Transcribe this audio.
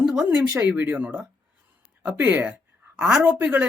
ಒಂದು ನಿಮಿಷ ಈ ವಿಡಿಯೋ ನೋಡು ಅಪ್ಪಿ. ಆರೋಪಿಗಳೇ.